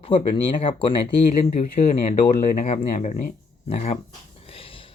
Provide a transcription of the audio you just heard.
พวดแบบนี้นะครับ คนไหนที่เล่นฟิวเจอร์เนี่ยโดนเลยนะครับเนี่ยแบบนี้นะครับ